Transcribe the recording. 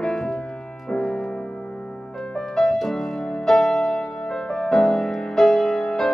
(no speech)